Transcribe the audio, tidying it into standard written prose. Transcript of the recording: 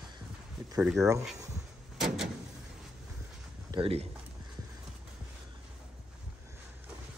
You pretty girl. Dirty.